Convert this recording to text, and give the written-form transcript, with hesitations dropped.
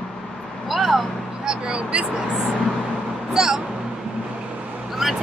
Well, you have your own business. So, I'm going to